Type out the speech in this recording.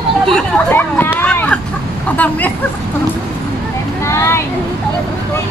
10-9. 10-9.